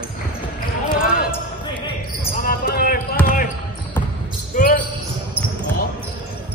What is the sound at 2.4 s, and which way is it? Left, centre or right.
Basketball bounce, left.